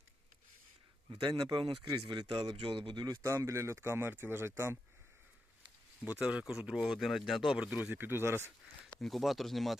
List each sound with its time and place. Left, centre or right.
1.4 s speech: right
3.2 s speech: right
6.1 s speech: centre
6.7 s speech: centre
7.5 s speech: centre; by 8.5 s right
8.8 s speech: centre